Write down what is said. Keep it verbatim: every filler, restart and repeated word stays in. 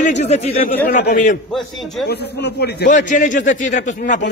Lege îți dă ție dreptul să pui mâna pe mine? Bă, sincer. O să spună poliția. Bă, ce lege îți dă ție dreptul să pui mâna pe mine?